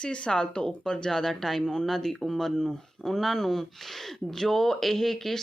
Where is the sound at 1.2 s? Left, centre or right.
Centre.